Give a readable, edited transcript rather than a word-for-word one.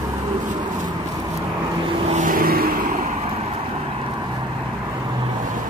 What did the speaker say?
(no speech)